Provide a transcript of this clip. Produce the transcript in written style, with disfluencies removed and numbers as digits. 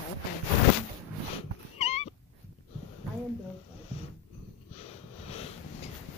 I am Bill Clinton.